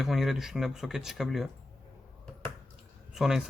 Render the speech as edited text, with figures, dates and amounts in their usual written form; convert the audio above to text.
Telefon yere düştüğünde bu soket çıkabiliyor. Sonra.